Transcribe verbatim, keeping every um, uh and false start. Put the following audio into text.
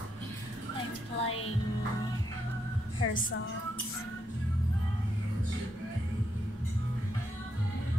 I'm playing her songs.